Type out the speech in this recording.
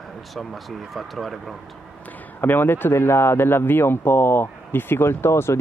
insomma si fa trovare pronto. Abbiamo detto dell'avvio un po' difficoltoso.